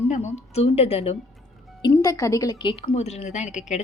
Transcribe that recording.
எண்ணமும் தூண்டுதலும் இந்த கதைகளை கேட்கும் போதிலிருந்து தான் எனக்கு.